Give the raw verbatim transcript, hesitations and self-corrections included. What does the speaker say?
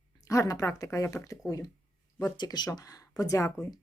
Гарна практика, я практикую. От тільки що подякуй.